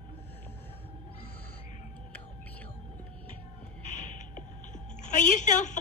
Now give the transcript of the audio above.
Are you so